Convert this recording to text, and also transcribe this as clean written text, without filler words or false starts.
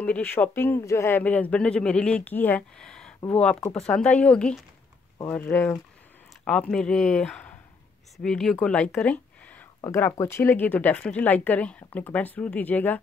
मेरी शॉपिंग जो है मेरे हस्बैंड ने जो मेरे लिए की है वो आपको पसंद आई होगी। और आप मेरे इस वीडियो को लाइक करें, अगर आपको अच्छी लगी तो डेफिनेटली लाइक करें, अपने कमेंट्स ज़रूर दीजिएगा।